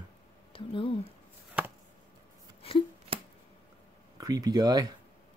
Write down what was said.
Don't know. Creepy guy.